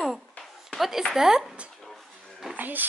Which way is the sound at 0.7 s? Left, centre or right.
Centre.